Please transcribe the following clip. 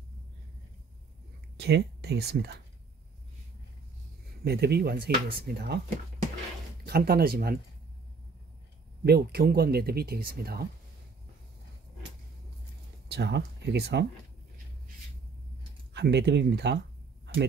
이렇게 되겠습니다. 매듭이 완성이 되었습니다. 간단하지만 매우 견고한 매듭이 되겠습니다. 자, 여기서 한 매듭입니다. 한 매듭.